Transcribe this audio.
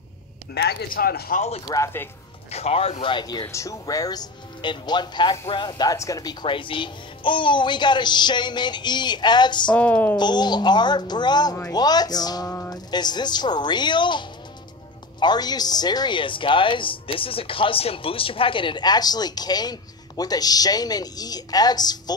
Magneton holographic card right here. Two rares in one pack, bruh. That's gonna be crazy. Ooh, we got a Shaymin EX full art, bruh. What? God. Is this for real? Are you serious, guys? This is a custom booster pack, and it actually came with a Shaymin EX full.